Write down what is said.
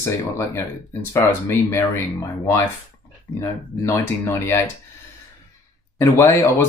Say, like, you know, as far as me marrying my wife, you know, 1998, in a way, I wasn't.